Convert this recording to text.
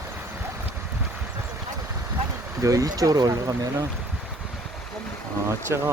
이제 이쪽으로 올라가면은 저.